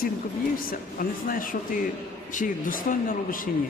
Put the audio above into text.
Стінку б'єшся, а не знаєш, що ти чи достойно робиш, чи ні.